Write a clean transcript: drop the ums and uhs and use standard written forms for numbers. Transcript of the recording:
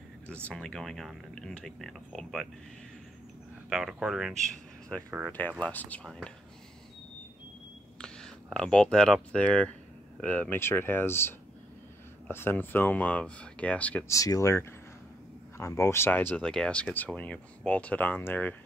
because it's only going on an intake manifold, but about a quarter inch thick or a tad less is fine. Bolt that up there. Make sure it has a thin film of gasket sealer on both sides of the gasket, so when you bolt it on there,